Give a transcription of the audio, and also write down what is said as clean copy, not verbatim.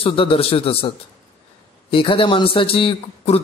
सुद्धा दर्शवत असत. एखाद्या माणसाची कृती.